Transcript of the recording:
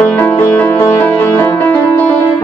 (no speech)